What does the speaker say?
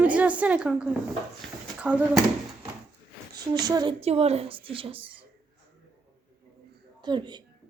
Düzeltsene kanka. Kaldırdım. Şimdi şöyle duvara yaslayacağız. Dur bir.